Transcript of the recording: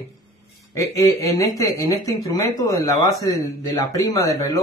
En este instrumento, en la base de la prima del reloj.